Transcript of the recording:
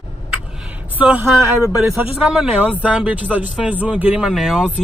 So hi everybody, so I just got my nails done, bitches. I just finished getting my nails.